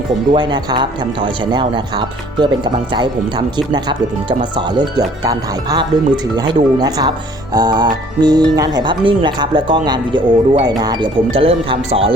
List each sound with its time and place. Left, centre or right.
0.3 s speech: centre